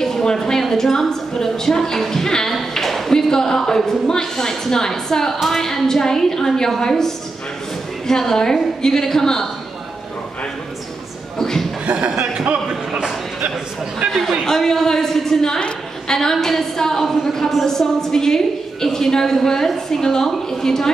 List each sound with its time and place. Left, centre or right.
0.0 s a woman's voice: centre
11.3 s a sound: centre
11.8 s speech: right
14.4 s a woman's voice: centre